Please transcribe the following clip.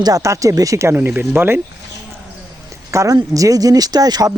যা তার চেয়ে বেশি কেন নেবেন বলেন? কারণ যেই জিনিসটা সব।